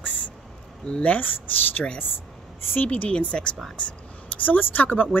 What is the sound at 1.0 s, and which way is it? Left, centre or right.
Speech, left.